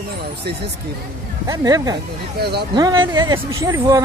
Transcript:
Não, 600 quilos. É mesmo, cara? Não, esse bichinho ele voa.